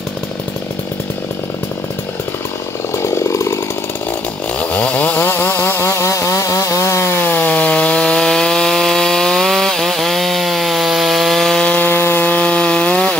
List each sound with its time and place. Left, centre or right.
3.0 s chainsaw: left
4.6 s chainsaw: centre
11.7 s wood: left